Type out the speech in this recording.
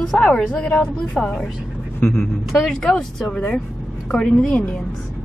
Flowers, look at all the blue flowers. So there's ghosts over there, according to the Indians.